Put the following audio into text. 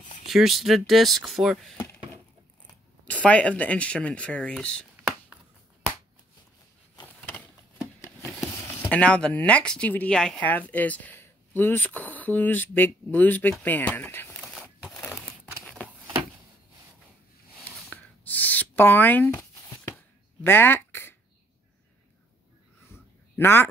Here's the disc for Fight of the Instrument Fairies. And now the next DVD I have is Blue's Clues Big Blues Big Band. Spine, back, not